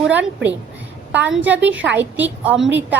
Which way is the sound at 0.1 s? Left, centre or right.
Centre.